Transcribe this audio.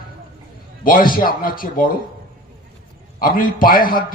বয়সে আপনার চেয়ে বড়, আপনি পায়ে হাত।